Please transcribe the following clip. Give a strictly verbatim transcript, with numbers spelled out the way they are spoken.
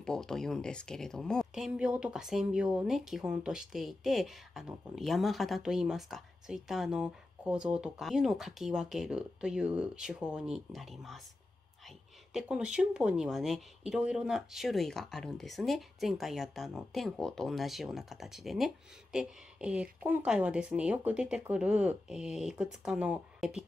法というんですけれども、点描とか線描をね基本としていて、あのこの山肌といいますか、そういったあの構造とかいうのを描き分けるという手法になります。はい、でこの春法にはね、いろいろな種類があるんですね。前回やったあの点法と同じような形でね。で、えー、今回はですね、よく出てくる、えー、いくつかのピッ